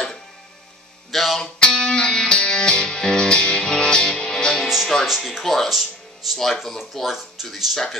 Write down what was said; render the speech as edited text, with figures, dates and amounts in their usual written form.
Down, and then starts the chorus. Slide from the fourth to the second.